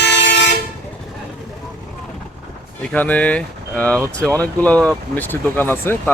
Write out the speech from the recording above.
এখানে হচ্ছে অনেকগুলো মিষ্টির দোকান আছে।